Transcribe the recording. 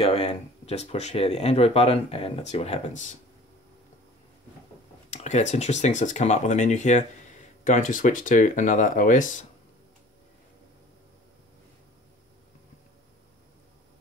Go and just push here the Android button and let's see what happens. Okay, it's interesting, so it's come up with a menu here. Going to switch to another OS.